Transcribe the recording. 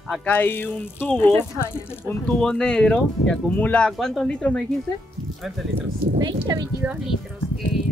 Acá hay un tubo negro que acumula, ¿cuántos litros me dijiste? 20 litros. 20 a 22 litros, que